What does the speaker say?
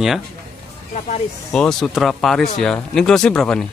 Ya. Sutra Paris. Oh, Sutra Paris ya. Ini grosir berapa nih?